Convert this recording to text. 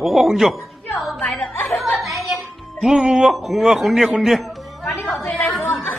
我喝红酒。不要我白的，我白的。不不不，红的红的。把你搞醉再说。